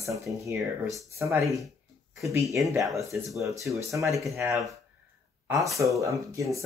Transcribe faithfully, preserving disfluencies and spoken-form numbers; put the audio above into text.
Something here, or somebody could be imbalanced as well too, or somebody could have also, I'm getting some.